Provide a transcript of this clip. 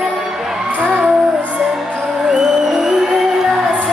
आओ सखी।